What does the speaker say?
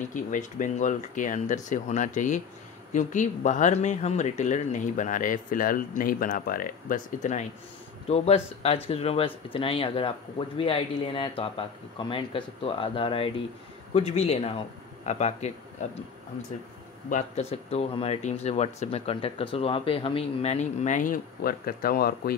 कि वेस्ट बंगाल के अंदर से होना चाहिए, क्योंकि बाहर में हम रिटेलर नहीं बना रहे, फ़िलहाल नहीं बना पा रहे, बस इतना ही। तो बस आज के वीडियो में बस इतना ही। अगर आपको कुछ भी आईडी लेना है तो आप आके कमेंट कर सकते हो, आधार आईडी कुछ भी लेना हो आप आके अब हमसे बात कर सकते हो, हमारे टीम से व्हाट्सएप में कांटेक्ट कर सकते हो। वहाँ पे मैं ही वर्क करता हूँ और कोई।